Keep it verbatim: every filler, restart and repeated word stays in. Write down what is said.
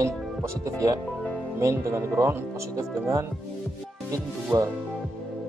Positif ya, min dengan ground, positif dengan pin dua.